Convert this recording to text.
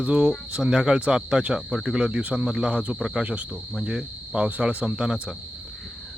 जो संध्याकाळचा आत्ताच्या पर्टिक्युलर दिवसांमधला हा जो प्रकाश असतो, म्हणजे पावसाळा संपतानाचा.